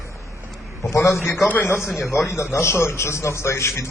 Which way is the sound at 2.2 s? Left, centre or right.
Left.